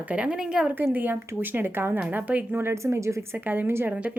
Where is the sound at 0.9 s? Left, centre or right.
Right.